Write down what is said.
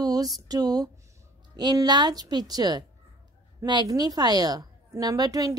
Used to enlarge picture? Magnifier. Number 20.